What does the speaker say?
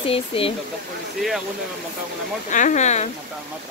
Sí. Los dos policías, uno iba montado en una moto, otro montado en otra.